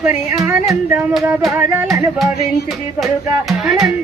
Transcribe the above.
ఆనందముగా బాధలు అనుభవించి కొడుక. ఆనంద.